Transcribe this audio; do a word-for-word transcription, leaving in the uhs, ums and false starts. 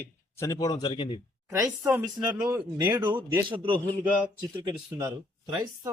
చనిపోవడం జరిగింది. క్రైస్తవ మిషనర్లు నేడు దేశద్రోహులుగా చిత్రీకరిస్తున్నారు. క్రైస్తవ.